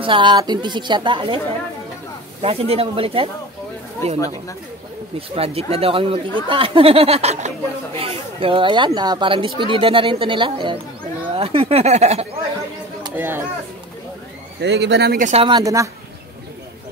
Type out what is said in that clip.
Sa 26 yata, alis. Kasi hindi na babalik, sir? Yun ako. Next project na daw kami magkikita. So, ayan, parang despedida na rin to nila. Ayan, dalawa. Ayan. So, yung iba namin kasama, andun na.